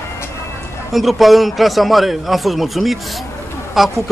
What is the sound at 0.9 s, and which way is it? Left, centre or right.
A man's voice, centre.